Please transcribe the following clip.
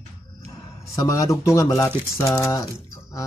Sa mga dugtungan malapit sa